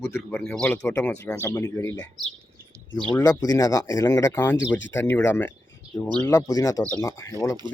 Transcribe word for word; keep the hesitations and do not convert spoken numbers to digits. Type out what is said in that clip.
பூத்துருக்கு பாருங்கள், எவ்வளோ தோட்டமாக வச்சுருக்காங்க கம்பெனிக்கு வெளியில். இது ஃபுல்லாக புதினா தான். இதெல்லாம் கூட காஞ்சி போச்சு தண்ணி விடாமல். இது ஃபுல்லாக புதினா தோட்டம் தான். எவ்வளோ புதினா.